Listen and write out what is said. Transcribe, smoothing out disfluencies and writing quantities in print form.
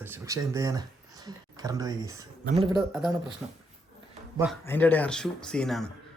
പക്ഷേ എന്ത് ചെയ്യാനാ, കറണ്ട് പോയി ഗൈസ്. നമ്മളിവിടെ അതാണ് പ്രശ്നം. വാ, അതിന്റെ ഇടയിൽ അർഷു സീനാണ്.